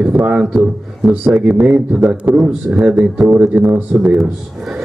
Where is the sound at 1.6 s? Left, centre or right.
Centre.